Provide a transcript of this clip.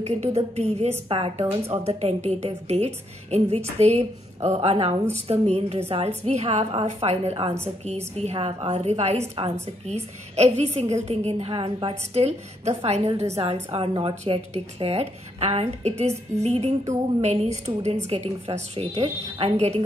Into the previous patterns of the tentative dates in which they announced the main results. We have our final answer keys, we have our revised answer keys, every single thing in hand, but still the final results are not yet declared, and it is leading to many students getting frustrated. I'm getting